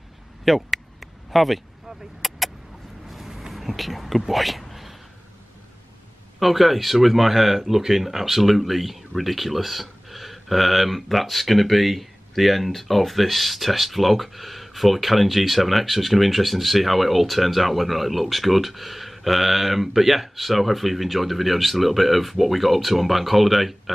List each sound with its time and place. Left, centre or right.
0.5 s a sound: centre
1.3 s speech: centre
2.2 s vehicle: centre
3.3 s vehicle: centre
3.5 s speech: centre
4.3 s a sound: centre
6.4 s speech: centre